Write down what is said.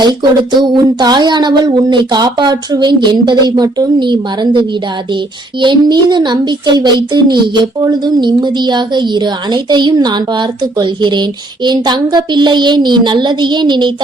கை கொடுத்து உன் தாயானவள் உன்னை காப்பாற்றுவேன் என்பதை மட்டும் நீ மறந்து விடாதே. என் மீது நம்பிக்கை வைத்து நீ எப்பொழுதும் நிம்மதியாக இரு. அனைத்தையும் நான் பார்த்து கொள்கிறேன். என் தங்க பிள்ளையே, நீ நல்லதையே நினைத்தால்.